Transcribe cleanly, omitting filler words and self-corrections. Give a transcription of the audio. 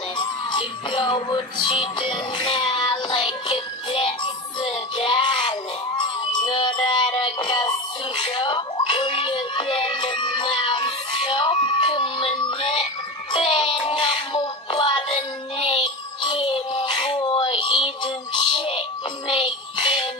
뜨거워지던 나 like a desert island. 널 알아갈수록 울려대는 마음속 그만해. 너무 빠른 내게 보이던 check.